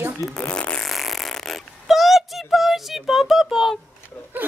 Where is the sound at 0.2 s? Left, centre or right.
Centre.